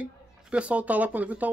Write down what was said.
O pessoal tá lá quando viu, tá.